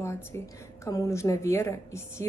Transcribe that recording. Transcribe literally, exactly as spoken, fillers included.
Кому нужна вера и сила.